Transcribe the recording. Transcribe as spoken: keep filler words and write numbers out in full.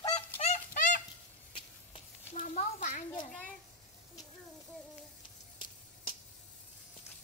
Mama banjir.